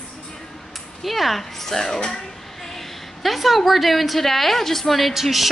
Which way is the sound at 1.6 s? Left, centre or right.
Centre.